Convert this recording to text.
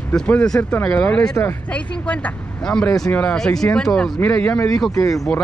Después de ser tan agradable esta. 6.50. Hombre, señora, 600. Mire, ya me dijo que borracha.